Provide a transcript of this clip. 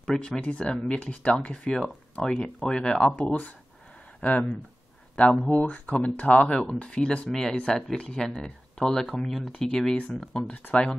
Bridge Metis, wirklich danke für eure Abos, Daumen hoch, Kommentare und vieles mehr. Ihr seid wirklich eine tolle Community gewesen und 200.